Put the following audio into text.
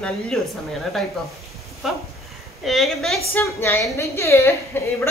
നല്ലൊരു സമയമാണ് കേട്ടോ ഇപ്പോൾ. അപ്പം ഏകദേശം എനിക്ക് ഇവിടെ.